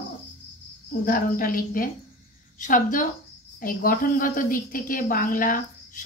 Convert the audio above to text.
উদাহরণটা লিখবে। শব্দ এই গঠনগত দিক থেকে বাংলা।